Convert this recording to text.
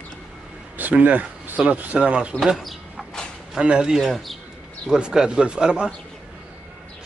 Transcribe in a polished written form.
بسم الله والصلاة والسلام على رسول الله. عندنا هذه جولف 4، جولف 4.